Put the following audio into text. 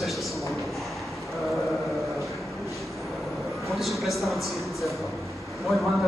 Sve što sam mogao. Ovdje su predstavnici CERP-a. Moj mandat